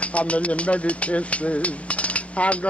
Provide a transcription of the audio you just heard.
A million baby kisses. I go.